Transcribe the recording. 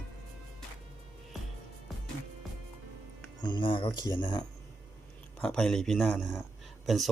ข้างหน้าก็เขียนนะฮะ พระไพรีพินาศนะฮะเป็น